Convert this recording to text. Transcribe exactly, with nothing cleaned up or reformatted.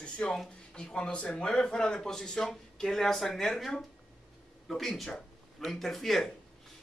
Posición, y cuando se mueve fuera de posición, ¿qué le hace al nervio? Lo pincha, lo interfiere.